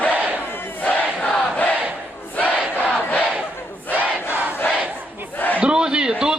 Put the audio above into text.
Друзі, тут.